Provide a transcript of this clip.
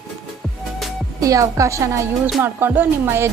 ಈ ಅವಕಾಶನ ಯೂಸ್ ಮಾಡಿಕೊಂಡು ನಿಮ್ಮ.